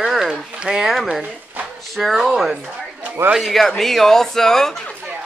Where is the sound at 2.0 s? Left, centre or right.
Centre.